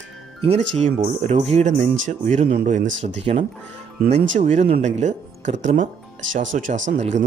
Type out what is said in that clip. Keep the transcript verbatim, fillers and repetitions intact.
ഇങ്ങനെ ചെയ്യുമ്പോൾ രോഗിയുടെ നെഞ്ച് ഉയരുന്നുണ്ടോ എന്ന് ശ്രദ്ധിക്കണം. നെഞ്ച് ഉയരുന്നുണ്ടെങ്കിൽ കൃത്രിമ ശ്വാസോച്ഛ്വാസം നൽകുന്നത്.